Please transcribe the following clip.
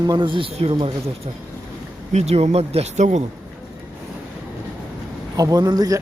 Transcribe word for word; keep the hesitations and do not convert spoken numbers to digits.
Olmanızı istiyorum arkadaşlar. Videoma destek olun. Abonelik.